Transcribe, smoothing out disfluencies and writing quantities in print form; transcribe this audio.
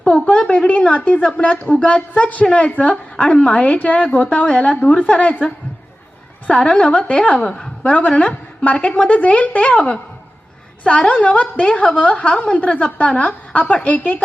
पोकळ बेगडी नाती जपण्यात उगाचच शिणायचं आणि मायेच्या या गोतावळ्याला दूर सरायचं. सारं नवं ते हवं, बरोबर ना? मार्केटमध्ये जाईल ते हवं, सारं नवं ते हवं. हा मंत्र जपताना आपण एकेका.